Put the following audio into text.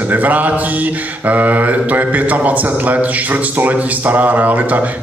Nevrátí, to je 25 let, čtvrt století stará realita.